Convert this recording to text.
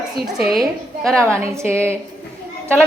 Worksheet છે એ કરાવવાની છે. ચલો.